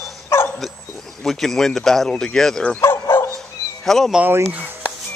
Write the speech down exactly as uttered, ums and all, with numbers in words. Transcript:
We can win the battle together. Hello, Molly.